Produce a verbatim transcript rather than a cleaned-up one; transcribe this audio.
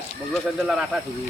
বগলো sandal আর আটা শুরু।